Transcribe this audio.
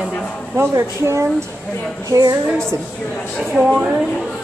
Well, they're canned pears and corn.